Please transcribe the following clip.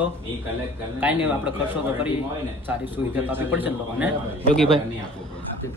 કાંઈ નહીં, આપણે ખર્ચો તો કરી, સારી સુવિધા તો આપવી પડશે ને લોકોને, યોગીભાઈ.